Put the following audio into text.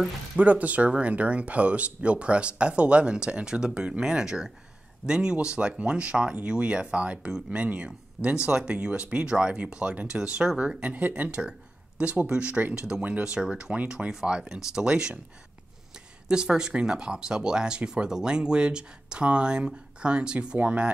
Boot up the server, and during post, you'll press F11 to enter the boot manager. Then you will select OneShot UEFI boot menu. Then select the USB drive you plugged into the server and hit enter. This will boot straight into the Windows Server 2025 installation. This first screen that pops up will ask you for the language, time, currency format,